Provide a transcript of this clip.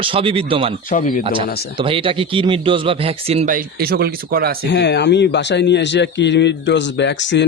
সবই বিদ্যমান। সবই বিদ্যমান আছে। তো ভাই, এটা কি কৃমির ডোজ বা ভ্যাকসিন বা এই সকল কিছু করা আছে? হ্যাঁ, আমি বাসায় নিয়ে এসে কৃমির ডোজ, ভ্যাকসিন।